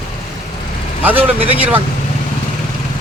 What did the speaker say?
மதுவில் மிதங்கிடுவாங்க.